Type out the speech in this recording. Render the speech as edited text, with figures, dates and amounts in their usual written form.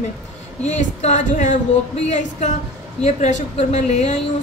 में। ये इसका जो है वॉक भी है इसका। ये प्रेशर कुकर मैं ले आई हूँ।